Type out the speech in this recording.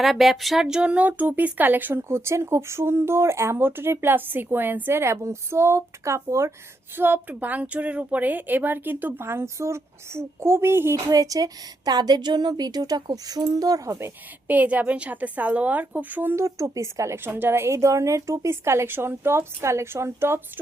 যারা ব্যবসার জন্য two piece collection খুঁজছেন, খুব সুন্দর এমব্রয়ডারি প্লাস সিকোয়েন্সের এবং সফট কাপড়, সফট ভাঙচুরের উপরে। এবার কিন্তু ভাঙচুর খুবই হিট হয়েছে, তাদের জন্য ভিডিওটা খুব সুন্দর হবে। পেয়ে যাবেন সাথে সালোয়ার, খুব সুন্দর two piece collection. যারা এই ধরনের two piece collection, tops collection, tops।